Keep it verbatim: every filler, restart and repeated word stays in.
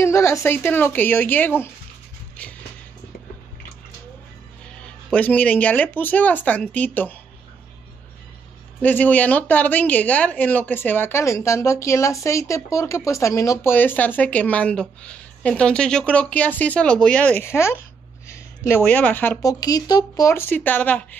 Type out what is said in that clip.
El aceite en lo que yo llego. Pues miren, ya le puse bastantito. Les digo, ya no tarda en llegar en lo que se va calentando aquí el aceite, porque pues también no puede estarse quemando. Entonces yo creo que así se lo voy a dejar. Le voy a bajar poquito por si tarda.